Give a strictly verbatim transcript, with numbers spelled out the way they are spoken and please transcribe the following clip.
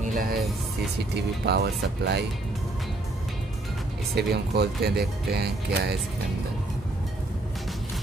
मिला है सी C T V power supply. इसे भी हम खोलते हैं, देखते हैं क्या है इसके अंदर।